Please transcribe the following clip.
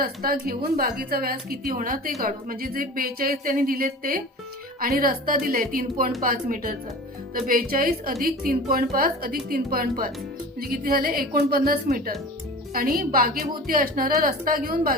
रस्ता घेऊन बागेचा व्यास किती होणार ते काढू. म्हणजे जे 42 त्यांनी दिलेत ते आणि रस्ता दिलाय 3.5 मीटरचा, तर 42 अधिक 3.5 अधिक 3.5 म्हणजे किती झाले? 49 मीटर. आणि बागेभोवती असणारा रस्ता घेऊन.